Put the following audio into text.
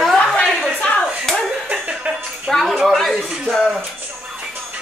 I can't even talk. Bro, I wanna fight. From China.